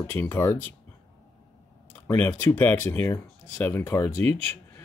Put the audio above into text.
14 cards. We're going to have two packs in here, 7 cards each.